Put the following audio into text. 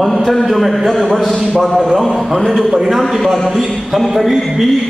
मंथन जो मैं गत वर्ष की बात कर रहा हूं, हमने जो परिणाम की बात की, हम कभी बी।